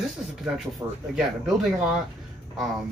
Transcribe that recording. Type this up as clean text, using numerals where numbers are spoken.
This is the potential for, again, a building lot.